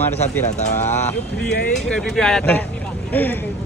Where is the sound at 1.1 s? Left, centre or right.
Left.